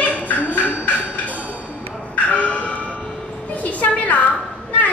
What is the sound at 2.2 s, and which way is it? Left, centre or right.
Music, left.